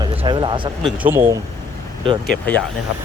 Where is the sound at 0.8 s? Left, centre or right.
Centre.